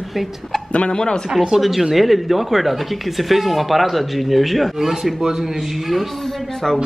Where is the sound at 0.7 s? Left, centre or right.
Left.